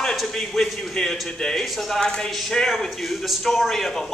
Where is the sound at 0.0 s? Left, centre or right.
Centre.